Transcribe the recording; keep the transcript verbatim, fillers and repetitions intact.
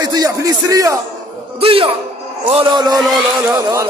يضيع بليسرية، ضيع. لا لا لا لا لا لا.